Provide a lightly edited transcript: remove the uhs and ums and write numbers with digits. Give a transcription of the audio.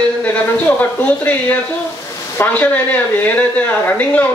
చేసిన దగ్గర నుంచి ఒక 2-3 ఇయర్స్ ఫంక్షన్ అయినాయి. అవి ఏదైతే రన్నింగ్లో.